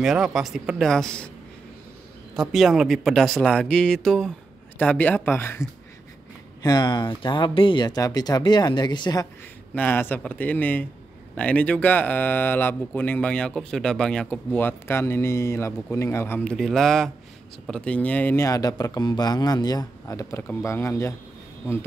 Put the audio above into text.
Merah pasti pedas. Tapi yang lebih pedas lagi itu cabai apa? Nah, cabai ya, cabai-cabean ya guys ya. Nah, seperti ini. Nah, ini juga labu kuning Bang Yakub sudah Bang Yakub buatkan ini labu kuning, alhamdulillah. Sepertinya ini ada perkembangan ya, ada perkembangan ya. Untuk